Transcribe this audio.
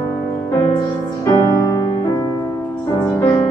(no speech)